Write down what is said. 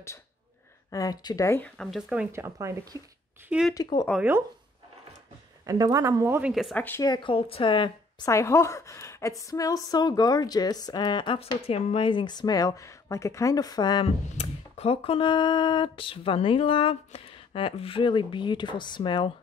Today I'm just going to apply the cuticle oil, and the one I'm loving is actually called Psyho. It smells so gorgeous, absolutely amazing smell, like a kind of coconut, vanilla, really beautiful smell.